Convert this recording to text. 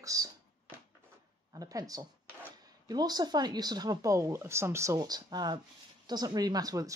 And a pencil. You'll also find it useful to have a bowl of some sort. Doesn't really matter whether it's